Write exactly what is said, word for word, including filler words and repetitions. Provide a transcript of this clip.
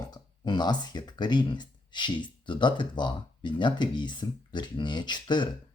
У нас є така рівність. шість додати два, відняти вісім дорівнює чотири.